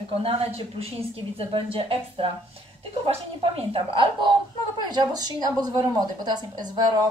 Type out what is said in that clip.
Wykonane, cieplusińskie widzę będzie ekstra. Tylko właśnie nie pamiętam. Albo, mogę powiedzieć, albo z Shein, albo z Vero Mody, bo teraz nie z Vero.